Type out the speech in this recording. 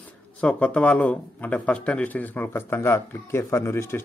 So కొత్త వాళ్ళు అంటే first time registration చేసుకున్న వాళ్ళు ఖచ్చితంగా click here for new registration.